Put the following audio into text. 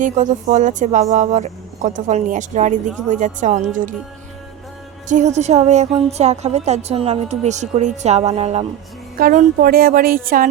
কত ফল আছে, বাবা আবার কত ফল নিয়ে আসলো। আর এদিকে হয়ে যাচ্ছে অঞ্জলি। যেহেতু সবাই এখন চা খাবে, তার জন্য আমি একটু বেশি করেই চা বানালাম, কারণ পরে আবার এই চা।